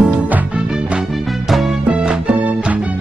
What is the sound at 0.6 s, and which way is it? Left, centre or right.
Music, right.